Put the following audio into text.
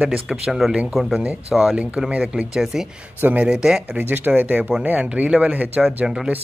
డిస్క్రిప్షన్లో లింక్ ఉంటుంది. సో ఆ లింకుల మీద క్లిక్ చేసి సో మీరైతే రిజిస్టర్ అయితే అయిపోండి. And రీలెవెల్ HR journalist.